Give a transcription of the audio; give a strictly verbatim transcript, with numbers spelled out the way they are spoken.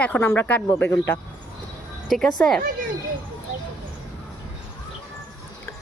এখন আমরা কাটবো বেগুনটা, ঠিক আছে?